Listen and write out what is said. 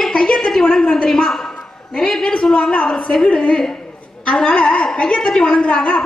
கையை தட்டி வணங்குறோம் தெரியுமா? நிறைய பேர் சொல்லுவாங்க அவர் செவிடு, அதனால கையை தட்டி வணங்குறாங்க.